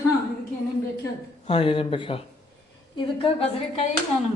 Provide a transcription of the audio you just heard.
ಹಾಂ, ಇದಕ್ಕೆ ಏನೇನು ಬೇಕು ಹೇಳು. ಹಾಂ, ಏನೇನು ಬೇಕು ಹೇಳು. ಇದಕ್ಕೆ ಗಜರಿಕಾಯಿ ನಾನು.